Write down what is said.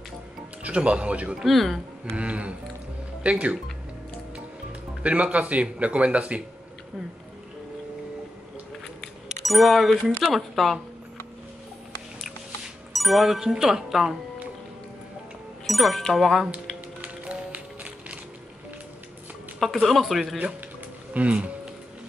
추천받아서 산 거지 이것도. Thank you. Terima kasih, rekomendasi. 와, 이거 진짜 맛있다. 와, 이거 진짜 맛있다. 진짜 맛있다. 와. 밖에서 음악 소리 들려.